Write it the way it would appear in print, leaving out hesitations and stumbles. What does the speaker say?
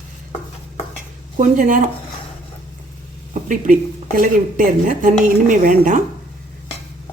கொஞ்ச நேரம் அப்படி இப்படி கிளறி விட்டே இருங்க. தண்ணி இனிமேல் வேண்டாம்.